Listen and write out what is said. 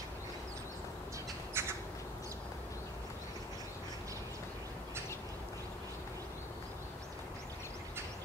(no speech)